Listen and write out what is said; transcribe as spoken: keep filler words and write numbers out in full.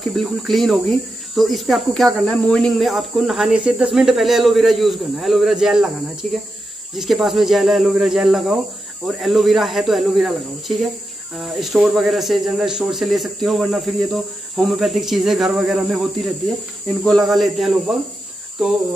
बिल्कुल क्लीन होगी। तो इस पर आपको क्या करना है, मॉर्निंग में आपको नहाने से दस मिनट पहले aloe vera use करना है, aloe vera gel लगाना है, ठीक है। जिसके पास में जेल है aloe vera gel लगाओ, और एलोवेरा है तो एलोवेरा लगाओ, ठीक है। स्टोर वगैरह से, जनरल स्टोर से ले सकते हो, वरना फिर ये तो होम्योपैथिक चीज़ें घर वगैरह में होती रहती है, इनको लगा लेते हैं लोग। तो।